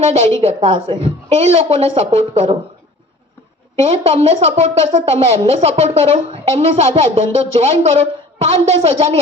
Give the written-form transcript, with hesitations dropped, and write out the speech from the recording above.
Daddy કરતા હશે, એ લોકોને સપોર્ટ કરો. એ તમને સપોર્ટ કરશે, તમે એમને સપોર્ટ કરો, એમની સાથે આ ધંધો જોઈન કરો. 5-10 હજારની.